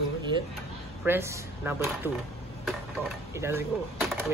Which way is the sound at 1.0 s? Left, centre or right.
Centre.